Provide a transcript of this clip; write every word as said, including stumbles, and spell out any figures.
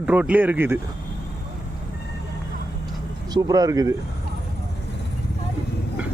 ரோட்லேயே இருக்குது. இது சூப்பராக இருக்குது.